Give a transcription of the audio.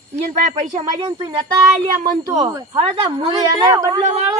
ઈયન પાસે પૈસા માંગ્યા ને તુંય નતા આલ્યા મન તો. હળદા મુએ એને બદલો વાળો.